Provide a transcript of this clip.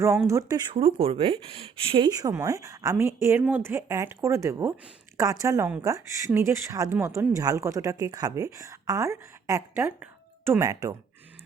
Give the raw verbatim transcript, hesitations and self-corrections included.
রং ধরতে শুরু করবে, সেই সময় আমি এর মধ্যে অ্যাড করে দেব কাঁচা লঙ্কা, নিজের স্বাদ মতন, ঝাল কতটা কে খাবে, আর একটা টমেটো।